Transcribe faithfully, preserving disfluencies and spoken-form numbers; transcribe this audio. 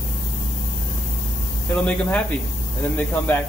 It'll make them happy, and then they come back.